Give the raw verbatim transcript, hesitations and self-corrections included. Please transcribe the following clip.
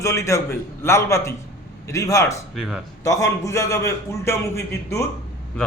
জ্বলি থাকবে, লাল বাতি, রিভার্স। রিভার্স। তখন বোঝা যাবে উল্টামুখী বিদ্যুৎ।